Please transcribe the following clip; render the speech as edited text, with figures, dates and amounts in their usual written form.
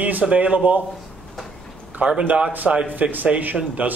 Available. Carbon dioxide fixation does.